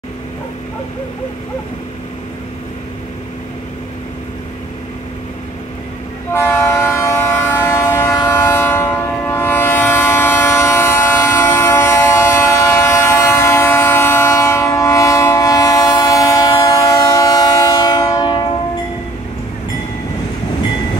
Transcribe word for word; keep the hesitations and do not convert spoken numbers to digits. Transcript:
(no speech)